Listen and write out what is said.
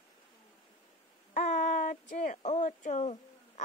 A, C, O, C.